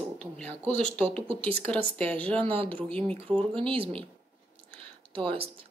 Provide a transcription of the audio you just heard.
Мляко, защото потиска растежа на други микроорганизми. Тоест,